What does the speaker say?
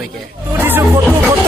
উঠিছোঁ, photo.